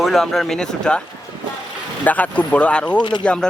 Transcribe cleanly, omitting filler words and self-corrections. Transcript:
অইলো আমরার মিনেসোটা, ঢাকাত খুব বড়। আর অউ অইলো গিয়া আমরার